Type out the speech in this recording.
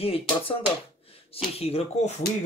9% всех игроков выиграли.